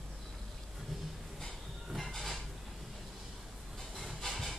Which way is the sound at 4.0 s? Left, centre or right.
Centre.